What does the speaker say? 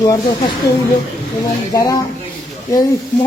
দোয়ার দরখাস্ত হইল এবং যারা এই।